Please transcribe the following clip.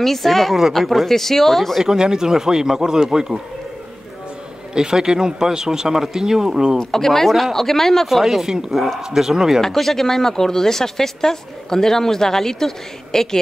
Misa, Eu me acordo de a pouco, procesións. Porque é con de anitos me foi, me acordo de pouco. E fai que non paso un San Martiño O que máis me acordo. Fai desde os 9 anos. A coisa que máis me acordo desas festas, cando éramos da Galitos, é que.